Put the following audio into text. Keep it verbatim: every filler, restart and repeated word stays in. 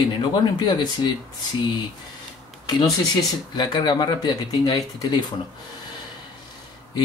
Lo cual no implica que si, si que no sé si es la carga más rápida que tenga este teléfono.